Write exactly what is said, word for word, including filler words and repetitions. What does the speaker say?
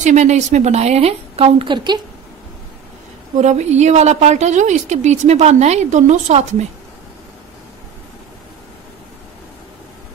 मैंने इसमें बनाए हैं काउंट करके। और अब ये वाला पार्ट है जो इसके बीच में बांधना है, ये दोनों साथ में।